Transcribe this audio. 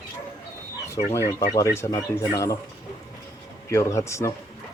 So ngayon, paparisan natin siya ng ano, pure hats, no.